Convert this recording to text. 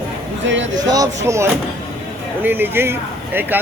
সব সময় উনি নিজেই এই কাজ।